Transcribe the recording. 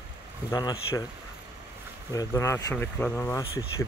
Danas će gradonačelnik Vladan Vasić i